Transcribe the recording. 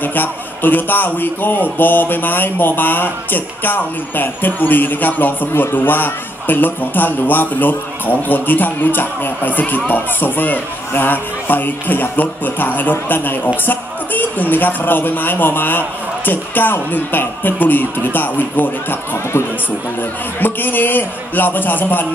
นะครับโตโยต้าวีโก้บอใบไม้มอม้า7918เพชรบุรีนะครับลองสำรวจดูว่าเป็นรถของท่านหรือว่าเป็นรถของคนที่ท่านรู้จักเนี่ยไปสะกิดบอกโซเฟอร์นะฮะไปขยับรถเปิดทางให้รถด้านในออกสักนิดหนึ่งนะครับบอใบไม้มอม้า7918เพชรบุรีโตโยต้าวีโก้นะครับขอบพระคุณอย่างสูงกันเลยเมื่อกี้นี้เราประชาสัมพันธ์